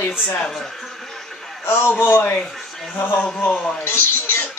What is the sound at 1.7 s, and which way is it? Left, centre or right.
A man's voice, left.